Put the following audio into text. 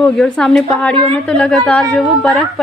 होगी। और सामने पहाड़ियों में तो लगातार जो वो बर्फ।